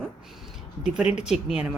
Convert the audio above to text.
Different chutney అనమాట.